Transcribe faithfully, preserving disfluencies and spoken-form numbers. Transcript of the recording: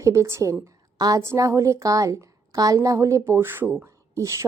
ভেবেছেন, আজ না হলে কাল, কাল না হলে পরশু ঈশ্বর।